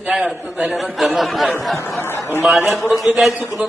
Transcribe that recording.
काय अडचण झाली आता त्यांनाच माहिती. पण माझ्याकडून मी काय चुकलो.